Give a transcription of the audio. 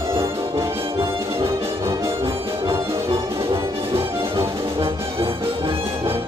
(no speech)